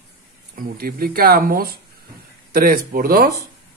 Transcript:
Multiplicamos 3 por 2.